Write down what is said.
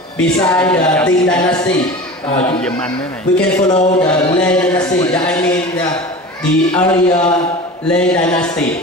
Beside the Tang Dynasty, we can follow the Lê Dynasty. I mean the earlier Lê Dynasty.